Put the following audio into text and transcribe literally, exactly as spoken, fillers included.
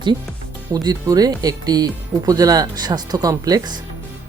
উজিরপুরে একটি উপজেলা স্বাস্থ্য কমপ্লেক্স।